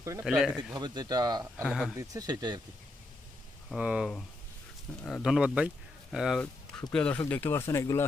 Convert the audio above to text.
করি না, প্রাকৃতিকভাবে যেটা আল্লাহ পাক দিচ্ছে সেটাই আর কি। ও, ধন্যবাদ ভাই। সুপ্রিয় দর্শক দেখতে পাচ্ছেন এগুলো।